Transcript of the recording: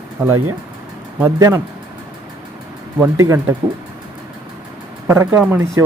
అలాగే మధ్యాహ్నం 1 గంటకు పరకామణి సేవ.